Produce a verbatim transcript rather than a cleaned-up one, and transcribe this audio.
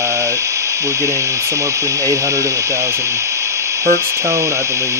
Uh, we're getting somewhere between eight hundred and a thousand hertz tone, I believe.